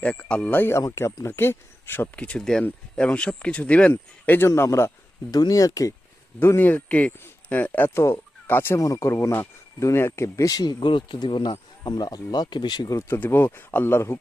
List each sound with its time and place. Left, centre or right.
0.0 s speech: centre
0.7 s speech: left
2.1 s speech: centre
4.3 s speech: left
5.3 s speech: left
6.4 s speech: left
7.9 s speech: left
8.8 s speech: left
10.2 s speech: left
10.5 s speech: left
12.9 s speech: left
13.1 s speech: left